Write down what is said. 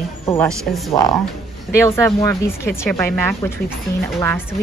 Blush as well. They also have more of these kits here by MAC, which we've seen last week.